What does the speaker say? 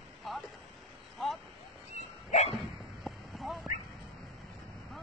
Hop, hop.